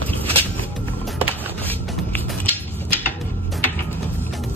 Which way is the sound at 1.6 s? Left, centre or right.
Centre.